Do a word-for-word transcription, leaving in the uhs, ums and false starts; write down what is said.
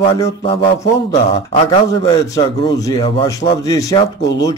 Валютного фонда, оказывается, Грузия вошла в десятку лучших.